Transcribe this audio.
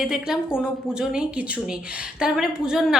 দেখলাম কোনো পুজো নেই, কিছু নেই। তার মানে পুজোর।